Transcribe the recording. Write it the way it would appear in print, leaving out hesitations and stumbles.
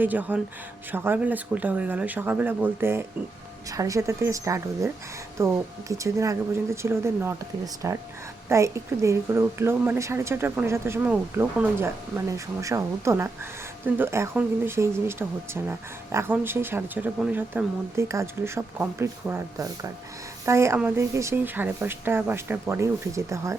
যখন সকালবেলা স্কুলটা হয়ে গেল, সকালবেলা বলতে 7:30 থেকে স্টার্ট ওদের, তো কিছুদিন আগে পর্যন্ত ছিল ওদের 9টা থেকে স্টার্ট। তাই একটু দেরি করে উঠলেও মানে 6:30 6:45টার সময় উঠলেও কোনো মানে সমস্যা হতো না। কিন্তু এখন কিন্তু সেই জিনিসটা হচ্ছে না। এখন সেই 6:30 6:45টার মধ্যেই কাজগুলো সব কমপ্লিট করার দরকার। তাই আমাদেরকে সেই 5:30 5টার পরেই উঠে যেতে হয়।